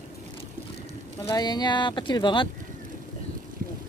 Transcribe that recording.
Nelayannya kecil banget.